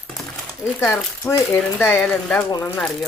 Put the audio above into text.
ഈ കറുപ്പ് എന്തായാലും എന്താ ഗുണമെന്നറിയോ?